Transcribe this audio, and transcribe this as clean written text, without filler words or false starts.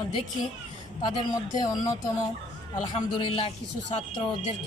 দেখি, তাদের মধ্যে অন্যতম আলহামদুলিল্লাহ কিছু ছাত্রদেরকে।